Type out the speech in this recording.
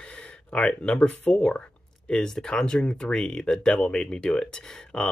All right, number 4 is The Conjuring 3, The Devil Made Me Do It.